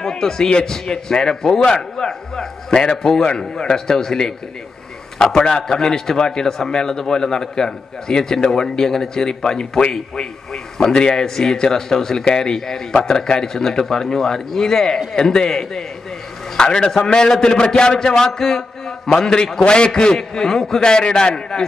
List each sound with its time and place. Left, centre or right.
0.0 s a man's voice: centre
9.8 s a man's voice: left
10.5 s a man's voice: centre
21.5 s a man's voice: centre